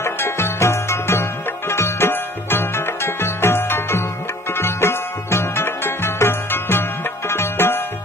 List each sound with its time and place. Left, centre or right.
0.0 s music: left